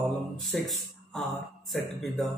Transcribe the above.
Column 6 are said to be the